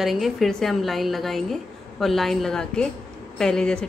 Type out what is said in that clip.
करेंगे, फिर से हम लाइन लगाएंगे और लाइन लगा के पहले जैसे।